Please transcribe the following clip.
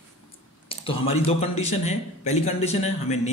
तो हमारी दो कंडीशन है। पहली कंडीशन है हमें।